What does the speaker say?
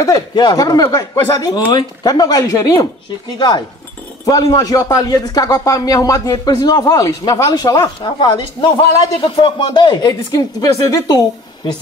Cadê? Que é, quebra meu gás. Coisadinho. Oi. Quebra meu gás ligeirinho? Chique, que gás? Foi ali no agiota ali, ele disse que agora pra me arrumar dinheiro precisa de uma avalista. Me avalista lá? Avalista? Não, vai lá e diga que foi eu que mandei. Ele disse que precisa de tu.